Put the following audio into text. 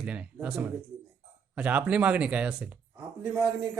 नाही असं म्हणा. दखल घेतली नाही. अच्छा, आपली मागणी काय असेल? आपली मागणी.